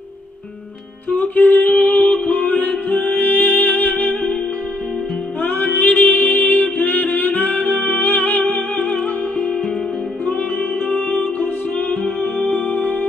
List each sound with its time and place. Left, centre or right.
1.1 s a sound: left
2.2 s music: left
5.4 s music: left
10.9 s music: left